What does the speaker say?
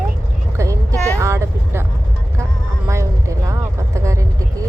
ఒక ఇంటికి ఆడబిడ్డ, ఒక అమ్మాయి ఉంటేలా ఒక అత్తగారింటికి.